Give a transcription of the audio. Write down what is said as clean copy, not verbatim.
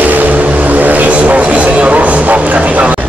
I z Polski seniorów pod kapitanem.